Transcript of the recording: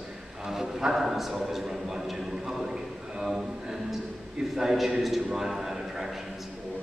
But the platform itself is run by the general public, and if they choose to write about attractions or